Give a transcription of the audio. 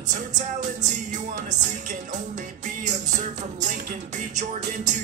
Totality you wanna see can only be observed from Lincoln Beach, Oregon to